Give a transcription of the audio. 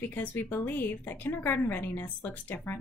Because we believe that kindergarten readiness looks different.